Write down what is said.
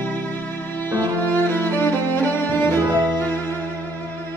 (no speech)